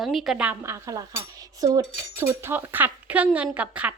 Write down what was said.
องนี่ก็ดำอ่ะค่ะล่ะค่ะ สูตรขัดเครื่องเงินกับขัด